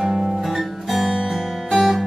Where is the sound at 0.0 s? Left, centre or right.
Centre.